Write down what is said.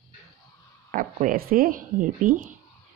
आपको ऐसे ये भी।